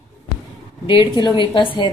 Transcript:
1.5 kilo मेरे पास है।